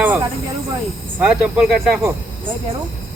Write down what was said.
ગાડી પહેરું ભાઈ. હા, ચંપલ કાઢ નાખો. ભાઈ પહેરું.